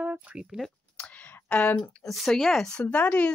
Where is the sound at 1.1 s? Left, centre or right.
Left.